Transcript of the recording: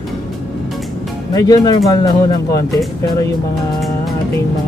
Medyo normal na ho ng konti, pero yung mga ating mga